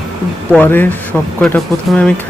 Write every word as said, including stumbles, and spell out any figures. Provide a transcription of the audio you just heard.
পরে সব কয়টা প্রথমে আমি।